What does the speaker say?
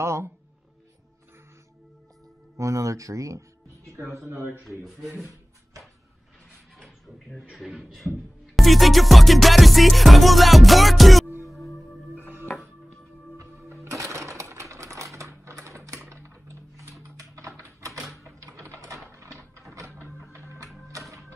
Oh. Want another treat? Get your girls another treat, okay? Let's go get a treat. If you think you're fucking better, see, I will outwork you.